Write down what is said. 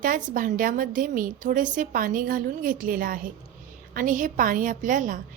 त्याच भांड्यामध्ये मी थोडेसे पाणी घालून घेतलेलं आहे आणि हे पाणी आपल्याला